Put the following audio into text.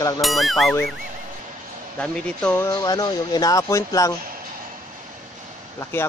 Lang ng manpower. Dami dito, ano, yung ina-appoint lang. Laki ang